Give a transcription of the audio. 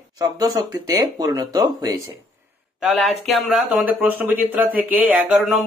শব্দ শক্তিতে পরিণত হয়েছে। তাহলে আজকে আমরা তোমাদের প্রশ্ন বিচিত্রা থেকে 11 নম্বর।